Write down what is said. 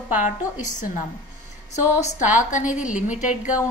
పాటు ఇస్తున్నాము. So stock అనేది లిమిటెడ్గా.